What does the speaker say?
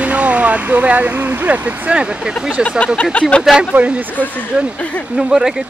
A dove Giulia, attenzione perché qui c'è stato cattivo tempo negli scorsi giorni, non vorrei che